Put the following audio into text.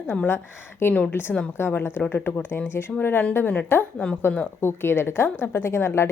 നമ്മൾ ഈ നൂഡിൽസ് നമുക്ക് ആ വെള്ളത്തിലോട്ട് ഇട്ട് കൊടുത്തതിന് ശേഷം ഒരു 2 മിനിറ്റ് നമുക്കൊന്ന് കുക്ക് ചെയ്തെടുക്കാം. അപ്പോഴത്തേക്ക് നല്ല